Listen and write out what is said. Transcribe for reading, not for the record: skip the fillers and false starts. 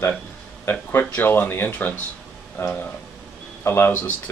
That QuickGel on the entrance allows us